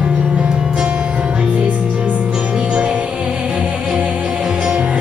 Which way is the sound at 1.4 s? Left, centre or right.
Right.